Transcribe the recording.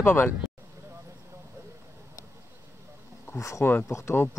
Pas mal. Coup franc important.